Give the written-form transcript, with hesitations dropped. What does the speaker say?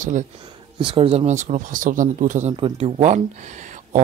इसका result mention करना 1 January 2021।